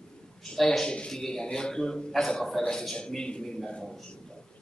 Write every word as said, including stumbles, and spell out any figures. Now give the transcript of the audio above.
És a teljesség igénye nélkül ezek a fejlesztések mind-mind megvalósultak.